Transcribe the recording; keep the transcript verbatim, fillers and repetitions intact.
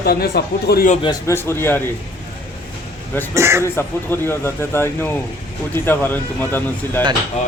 তানে সাপোর্ট করিও বেশ বেশ করিয়া আরে বেশ বেশ করে সাপোর্ট করিও, যাতে তাইনো উঠিতে পারেন তোমার তানো সিলাই।